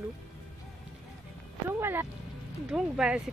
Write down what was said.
Donc voilà. Donc bah c'est